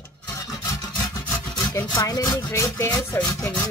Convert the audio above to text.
You can finally grate this, or you can